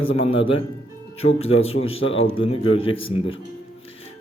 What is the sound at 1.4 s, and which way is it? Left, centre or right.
A man's voice, left.